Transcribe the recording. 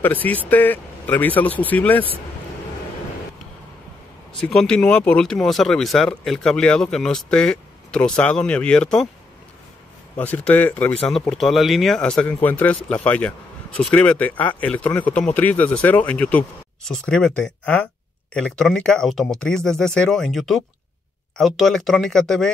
Persiste, revisa los fusibles. Si continúa, por último vas a revisar el cableado, que no esté trozado ni abierto. Vas a irte revisando por toda la línea hasta que encuentres la falla. Suscríbete a Electrónica Automotriz desde cero en YouTube. Suscríbete a Electrónica Automotriz desde cero en YouTube. Autoelectrónica TV.